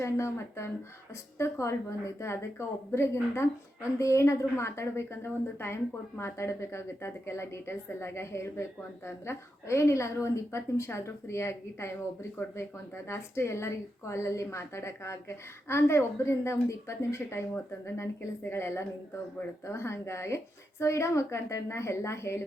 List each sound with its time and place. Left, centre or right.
0.0 s a woman's voice: left
13.1 s a woman's voice: left